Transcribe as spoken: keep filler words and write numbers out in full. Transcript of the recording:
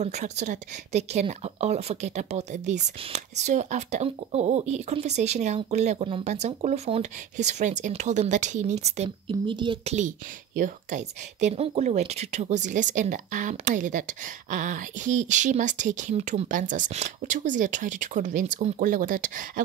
Contract so that they can all forget about this. So after conversation kaNkululeko noMpanza, Nkulu phoned his friends and told them that he needs them immediately. Yo guys, then Nkulu went to Thokozile's and um that uh he she must take him to Mpanza's. UThokozile tried to convince uNkululeko that.